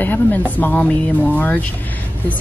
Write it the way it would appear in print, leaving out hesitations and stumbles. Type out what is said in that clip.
They have them in small, medium, large. This